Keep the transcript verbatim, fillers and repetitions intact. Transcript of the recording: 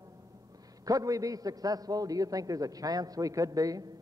Could we be successful? Do you think there's a chance we could be?